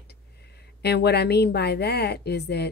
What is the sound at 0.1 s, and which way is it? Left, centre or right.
A woman's voice, left.